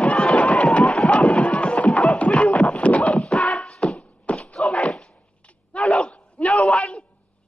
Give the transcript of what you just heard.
Stop it! Stop! Will you stop that? Stop it! Now look, no one.